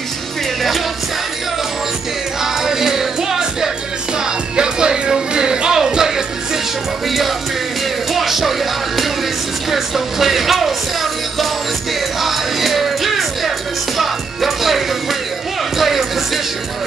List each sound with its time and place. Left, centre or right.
0.6 s music: centre
2.4 s music: centre
13.9 s speech: centre
15.8 s music: centre